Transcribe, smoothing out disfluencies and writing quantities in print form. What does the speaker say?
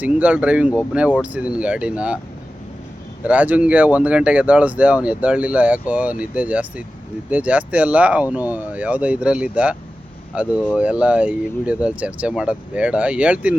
Single driving ಒಬ್ಬನೇ ಓಡಿಸಿದ್ದೀನಿ ಗಾಡಿನ. ರಾಜುಂಗೆ 1 ಗಂಟೆಗೆ ಎದ್ದಾಳಿಸ್ದೆ, ಅವ್ನು ಎದ್ದಾಳಲಿಲ್ಲ. ಯಾಕೋ ನಿದ್ದೆ ಜಾಸ್ತಿ, ನಿದ್ದೆ ಜಾಸ್ತಿ ಅಲ್ಲ, ಅವನು ಯಾವುದೋ ಇದರಲ್ಲಿದ್ದ. ಅದು ಎಲ್ಲ ಈ ವಿಡಿಯೋದಲ್ಲಿ ಚರ್ಚೆ ಮಾಡೋದು ಬೇಡ, ಹೇಳ್ತೀನಿ.